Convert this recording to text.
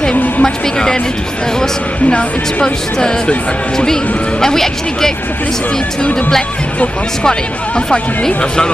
Became much bigger than it was, it's supposed to be. And we actually gave publicity to the Black Book on squatting, unfortunately.